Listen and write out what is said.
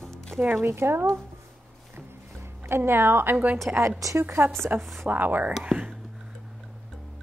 There we go. And now I'm going to add 2 cups of flour.